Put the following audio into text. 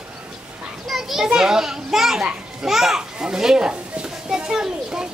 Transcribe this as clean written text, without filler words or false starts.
The back. Back. The back. On here. The tummy.